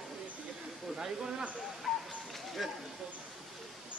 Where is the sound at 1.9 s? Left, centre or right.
Centre.